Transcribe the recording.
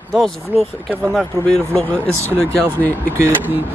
Dat was de vlog. Ik heb vandaag proberen vloggen. Is het gelukt, ja of nee? Ik weet het niet.